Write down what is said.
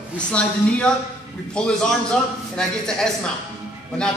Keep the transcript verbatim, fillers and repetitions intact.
We slide the knee up, we pull his arms up, and I get to S mount. But not